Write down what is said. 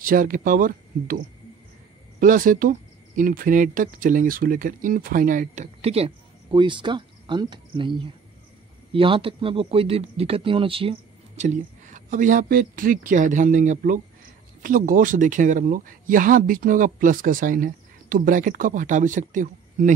4 के power 2, plus है तो इन्फिनाइट तक चलेंगे इसको लेकर, इनफाइनाइट तक, ठीक है, कोई इसका अंत नहीं है। यहाँ तक में आपको कोई दिक्कत नहीं होना चाहिए। चलिए अब यहाँ पे ट्रिक क्या है, ध्यान देंगे आप लोग, मतलब गौर से देखें अगर हम लोग, यहाँ बीच में होगा प्लस का साइन है तो ब्रैकेट को आप हटा भी सकते हो, नहीं।